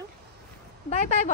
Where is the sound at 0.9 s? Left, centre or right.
Left.